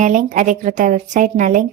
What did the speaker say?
Link, ಅಧಿಕೃತ ವೆಬ್ಸೈಟ್ನ link.